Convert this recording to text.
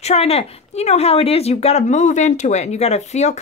Trying to, you know how it is, you've got to move into it and you got to feel